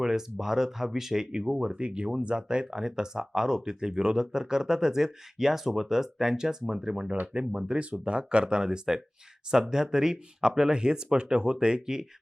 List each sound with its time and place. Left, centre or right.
0.0 s speech: centre